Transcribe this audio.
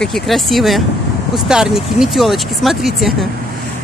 Какие красивые кустарники, метелочки, смотрите.